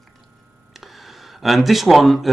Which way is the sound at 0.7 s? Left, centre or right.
Centre.